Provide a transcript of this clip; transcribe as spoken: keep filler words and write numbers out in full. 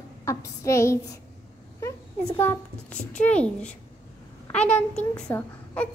Upstairs. Hmm, let's go upstairs. I don't think so. Let's